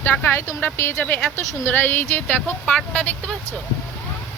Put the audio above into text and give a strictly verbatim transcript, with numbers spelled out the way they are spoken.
টাকায় তোমরা পেয়ে যাবে এত সুন্দর। আর এই যে দেখো পাড়টা দেখতে পাচ্ছ?